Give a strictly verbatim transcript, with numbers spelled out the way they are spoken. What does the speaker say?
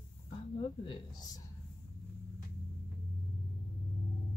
I love this.